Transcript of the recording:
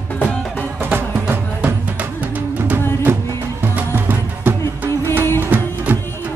காக்க பழப்பதினாரும் வருவேல் காக்க வெற்றிவேல்.